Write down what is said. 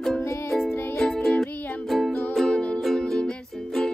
Con estrellas que brillan por todo el universo. Entre